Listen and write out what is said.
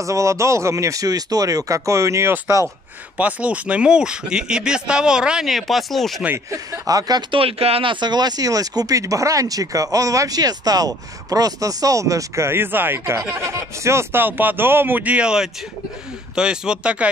Рассказывала долго мне всю историю, какой у нее стал послушный муж, и без того ранее послушный. А как только она согласилась купить баранчика, он вообще стал просто солнышко и зайка. Все стал по дому делать. То есть вот такая.